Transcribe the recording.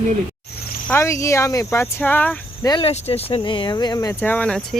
આવી ગયા અમે પાછા રેલવે સ્ટેશને. હવે અમે જવાના છીએ.